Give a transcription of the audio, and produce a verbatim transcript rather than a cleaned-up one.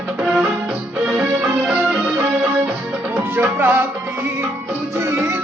मोक्ष प्राप्ती तुझी.